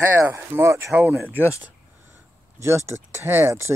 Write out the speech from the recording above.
Have much holding it, just a tad. See,